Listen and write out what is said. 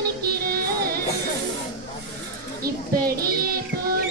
நினைக்கிற? இப்படியே.